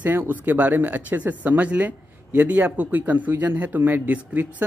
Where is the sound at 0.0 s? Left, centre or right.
Right.